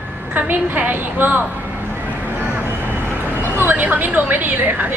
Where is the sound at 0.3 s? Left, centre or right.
Right.